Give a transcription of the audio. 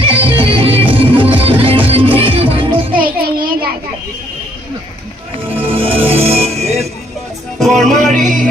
বন্ধুত্ব এগিয়ে নিয়ে যায়।